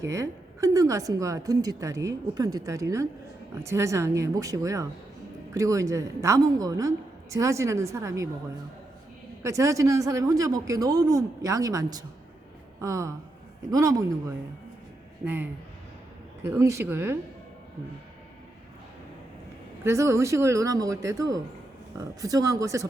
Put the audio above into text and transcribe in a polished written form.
흔든 가슴과 든 뒷다리, 우편 뒷다리는 제사장의 몫이고요. 그리고 이제 남은 거는 제사 지내는 사람이 먹어요. 그러니까 제사 지내는 사람이 혼자 먹기에 너무 양이 많죠. 나눠 먹는 거예요. 네. 그 음식을. 그래서 그 음식을 나눠 먹을 때도 부정한 것에